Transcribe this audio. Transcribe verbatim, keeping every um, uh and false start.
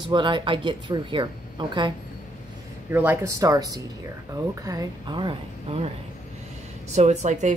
What I, I get through here, okay? You're like a star seed here. Okay, all right, all right. So it's like they've